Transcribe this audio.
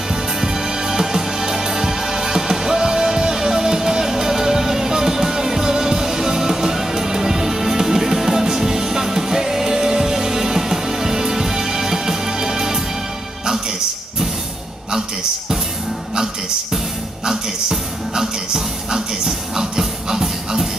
Mountains, mountains, mountains, mountains, mountains, mountains, mountain, mountain, mountain.